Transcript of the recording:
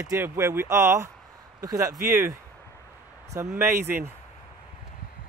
Idea of where we are. Look at that view. It's amazing.